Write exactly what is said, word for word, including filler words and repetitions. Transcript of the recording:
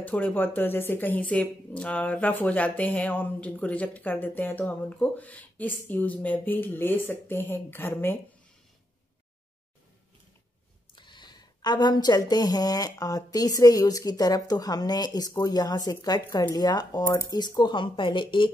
थोड़े बहुत जैसे कहीं से रफ हो जाते हैं और हम जिनको रिजेक्ट कर देते हैं, तो हम उनको इस यूज़ में भी ले सकते हैं घर में। अब हम चलते हैं तीसरे यूज़ की तरफ। तो हमने इसको यहाँ से कट कर लिया और इसको हम पहले एक